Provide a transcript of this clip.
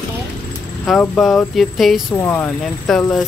How about you taste one and tell us